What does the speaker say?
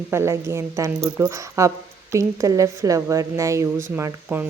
ಸಿಂಪಲ್ಲಾಗಿ ಅಂತ ಅಂದ್ಬಿಟ್ಟು ಆ ಪಿಂಕ್ ಕಲರ್ ಫ್ಲವರ್ನ ಯೂಸ್ ಮಾಡಿಕೊಂಡು.